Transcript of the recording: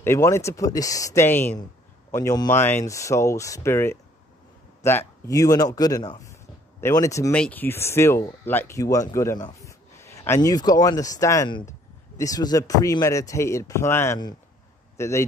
They wanted to put this stain on your mind, soul, spirit, that you were not good enough. They wanted to make you feel like you weren't good enough. And you've got to understand, this was a premeditated plan that they